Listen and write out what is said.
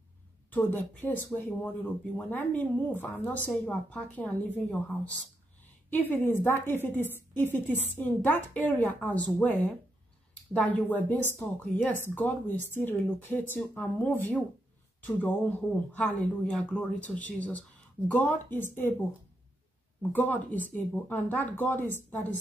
to the place where he wants you to be. When I mean move, I'm not saying you are packing and leaving your house. If it is in that area as well that you were being stuck, yes, God will still relocate you and move you to your own home. Hallelujah. Glory to Jesus. God is able. God is able. And that God is that is